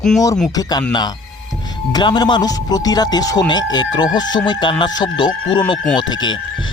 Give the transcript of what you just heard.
কুয়োর মুখে কান্না। গ্রামের মানুষ প্রতি রাতে শোনে এক রহস্যময় কান্নার শব্দ পুরনো কুয়ো থেকে।